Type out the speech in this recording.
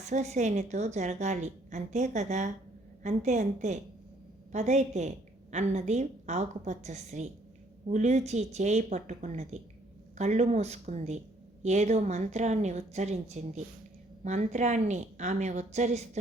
అశ్వసేనితో జరగాలి అంతే కదా? అంతే అంతే. పదైతే అన్నది ఆకుపచ్చ స్త్రీ. ఉలూచి చేయి పట్టుకున్నది. కళ్ళు మూసుకుంది. ఏదో మంత్రాన్ని ఉచ్చరించింది. మంత్రాన్ని ఆమె ఉచ్చరిస్తున్న.